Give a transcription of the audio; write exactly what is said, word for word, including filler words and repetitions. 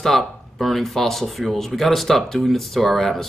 Stop burning fossil fuels. We got to stop doing this to our atmosphere.